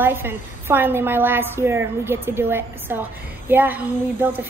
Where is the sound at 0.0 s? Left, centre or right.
Centre.